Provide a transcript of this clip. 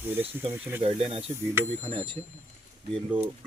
Election কমিশনের guideline আছে, BLO এখানে আছে, বিএলও।